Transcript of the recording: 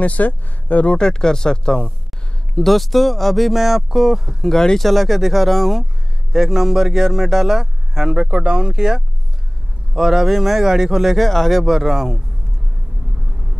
इसे रोटेट कर सकता हूँ। दोस्तों अभी मैं आपको गाड़ी चला के दिखा रहा हूँ। एक नंबर गियर में डाला, हैंड ब्रेक को डाउन किया और अभी मैं गाड़ी को लेके आगे बढ़ रहा हूँ।